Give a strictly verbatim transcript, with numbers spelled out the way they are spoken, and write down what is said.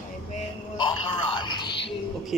โอเค.